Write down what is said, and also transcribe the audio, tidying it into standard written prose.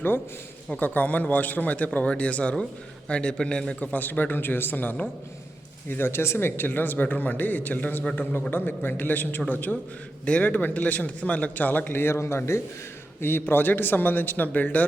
ఒక common washroom అయితే provide చేశారు. అండ్ ఇప్పుడు నేను మీకు ఫస్ట్ బెడ్రూమ్ చూపిస్తున్నాను. ఇది వచ్చేసి మీకు చిల్డ్రన్స్ బెడ్రూమ్ అండి. ఈ చిల్డ్రన్స్ బెడ్రూమ్లో కూడా మీకు వెంటిలేషన్ చూడొచ్చు. డైరెక్ట్ వెంటిలేషన్ అయితే మనకు చాలా క్లియర్ ఉందండి. ఈ ప్రాజెక్ట్కి సంబంధించిన బిల్డర్.